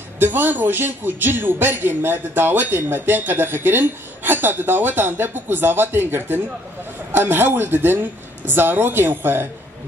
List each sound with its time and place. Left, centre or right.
0.2 s a man's voice: right